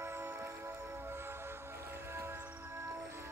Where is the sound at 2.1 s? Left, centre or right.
Right.